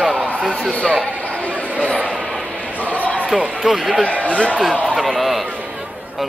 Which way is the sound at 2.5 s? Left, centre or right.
Left.